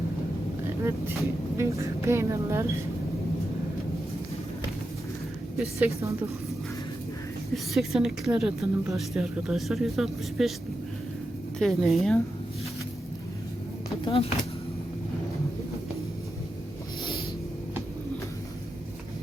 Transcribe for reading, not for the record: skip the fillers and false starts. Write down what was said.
Evet, büyük peynirler 189 182 liradan başlıyor arkadaşlar. 165 TL'ye kadar.